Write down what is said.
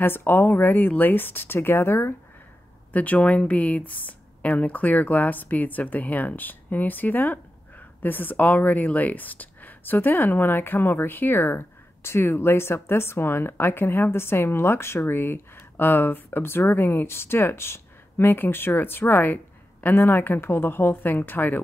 Has already laced together the join beads and the clear glass beads of the hinge. And you see that? This is already laced. So then when I come over here to lace up this one, I can have the same luxury of observing each stitch, making sure it's right, and then I can pull the whole thing tight at